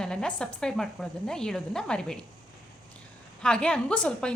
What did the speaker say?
ಚಾನಲನ್ನು ಸಬ್ಸ್ಕ್ರೈಬ್ ಮಾಡ್ಕೊಳ್ಳೋದನ್ನು ಹೇಳೋದನ್ನು ಮರಿಬೇಡಿ. ಹಾಗೆ ಹಂಗೂ ಸ್ವಲ್ಪ.